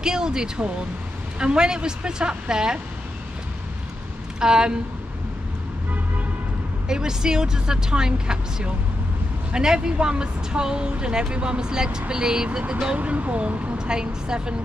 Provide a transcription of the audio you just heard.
Gilded horn. And when it was put up there, it was sealed as a time capsule. And everyone was told and everyone was led to believe that the Golden Horn contained 7